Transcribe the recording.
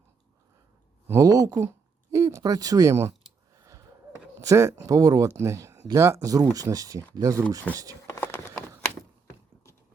головку і працюємо. Це поворотне для зручності. Для зручності.